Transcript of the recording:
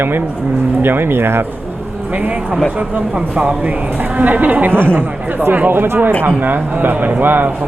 ยังไม่มีนะครับ ไม่ให้เขามาช่วยเพิ่มความ soft ในของเราหน่อย จริงเขาก็มาช่วยทำนะ แบบหมายถึงว่าเขา